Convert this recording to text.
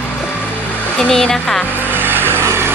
ที่นี่นะคะ